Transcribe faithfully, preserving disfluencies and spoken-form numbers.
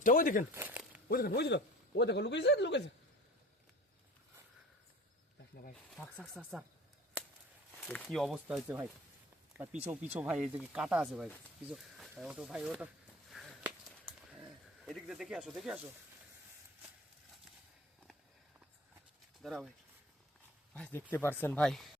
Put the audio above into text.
ওই দেখেন, ওই দেখেন, ওই দেখো, ওই দেখো, লুকাইছে লুকাইছে। দেখ না ভাই, থাক থাক থাক থাক। এর কি অবস্থা হয়েছে ভাই। ভাই পিছো পিছো ভাই, এই যে কাটা আছে ভাই, পিছো ভাই, ওটো ভাই, ওটো। এদিক দিয়ে দেখে আসো, দেখে আসো। দাঁড়া ভাই, ভাই দেখতে পারছেন ভাই।